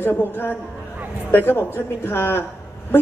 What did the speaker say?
ชาพงษ์ท่าน แต่กระหม่อมฉันมินทาไม่